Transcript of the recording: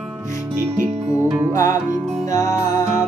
Itit ko amin na.